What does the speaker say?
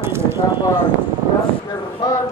Etapa inicial.